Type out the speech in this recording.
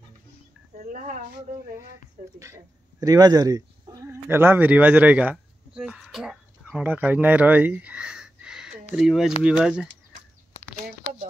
रिवाज री। एला भी रिवाज रहेगा। होड़ा कहीं नहीं रही। रिवाज विवाज।